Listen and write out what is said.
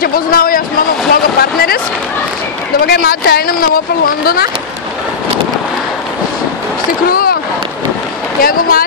Čia bus naujas mano vlogo partneris. Dabar, kaip matote, einam namo per Londoną. Iš tikrųjų, jeigu matote,